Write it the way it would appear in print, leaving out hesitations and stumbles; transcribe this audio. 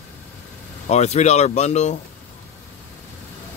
Or a $3 bundle.